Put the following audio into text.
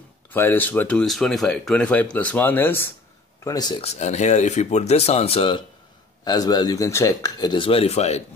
5 raised to power 2 is 25. 25 plus 1 is 26. And here if you put this answer as well, you can check it is verified.